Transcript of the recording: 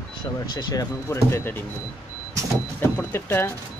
সবার শেষে আপনার উপরের ট্রেতে ডিম দেবেন। প্রত্যেকটা।